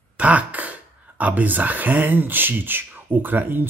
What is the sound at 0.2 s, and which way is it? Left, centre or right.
Speech, centre.